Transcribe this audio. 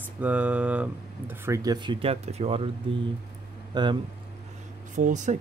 The free gift you get if you order the full 6.